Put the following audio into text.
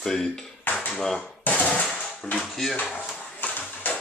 Стоит на плите.